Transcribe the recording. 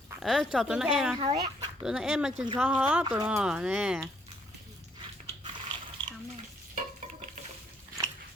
Tso tus no ej no. Tus no ej mas tsis ntxhov hov tus no ne.